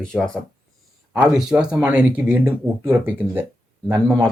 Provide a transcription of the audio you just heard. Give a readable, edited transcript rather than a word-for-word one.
വിശ്വാസം. ആ വിശ്വാസമാണ് എനിക്ക് വീണ്ടും ഊട്ടിയുറപ്പിക്കുന്നത്. നന്മ.